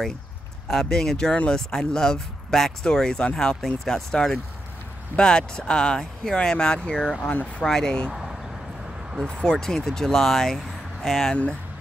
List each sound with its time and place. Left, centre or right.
0.7 s speech: centre; by 7.6 s left
7.6 s speech: centre
8.1 s a sound: centre
9.2 s speech: centre